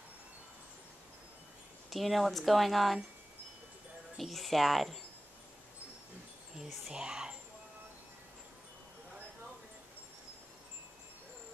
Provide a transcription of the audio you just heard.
Do you know what's going on? Are you sad? Are you sad?